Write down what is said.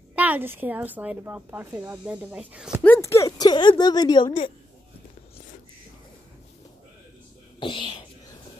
No, I'm just kidding. I was lying about barfing on the device. Let's get to the video.